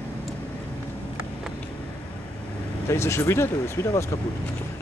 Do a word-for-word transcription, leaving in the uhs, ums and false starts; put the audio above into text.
Da ist es schon wieder, da ist wieder was kaputt.